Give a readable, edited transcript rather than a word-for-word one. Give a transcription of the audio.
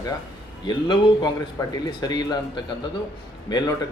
ಎಲ್ಲವೂ ಕಾಂಗ್ರೆಸ್ ಪಾರ್ಟಿಯಲ್ಲಿ ಸರಿ ಇಲ್ಲ ಅಂತಕ್ಕಂಥದ್ದು ಮೇಲ್ನೋಟಕ್ಕೆ.